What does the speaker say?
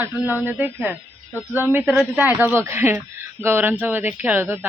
Cartoon लावून देते खेळ. तो तुझा मित्र तिथे आहे का बघ, गौरांसोबत एक खेळत होता.